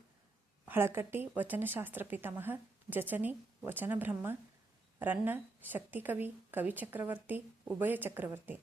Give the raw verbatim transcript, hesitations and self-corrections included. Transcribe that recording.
ಹಳಕಟ್ಟಿ ವಚನಶಾಸ್ತ್ರ ಪಿತಾಮಹ, ಜಚನಿ ವಚನಬ್ರಹ್ಮ, ರನ್ನ ಶಕ್ತಿಕವಿ, ಕವಿ ಚಕ್ರವರ್ತಿ, ಉಭಯ ಚಕ್ರವರ್ತಿ.